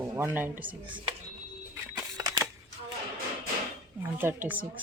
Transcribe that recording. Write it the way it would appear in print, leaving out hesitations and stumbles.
196, 136.